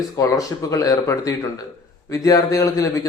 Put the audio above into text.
സ്കോളർഷിപ്പുകൾ ഏർപ്പെടുത്തിയിട്ടുണ്ട്. വിദ്യാർത്ഥികൾക്ക് ലഭിക്കുന്ന.